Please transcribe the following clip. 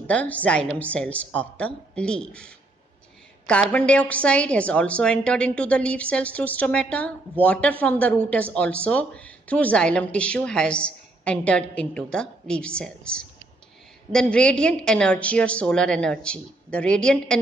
The xylem cells of the leaf. Carbon dioxide has also entered into the leaf cells through stomata. Water from the root has also through xylem tissue has entered into the leaf cells. Then radiant energy or solar energy. The radiant